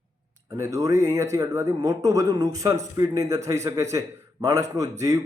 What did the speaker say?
અને દોરી અહીંયાથી અડવાથી મોટું બધું નુકસાન સ્પીડની અંદર થઈ શકે છે, માણસનો જીવ.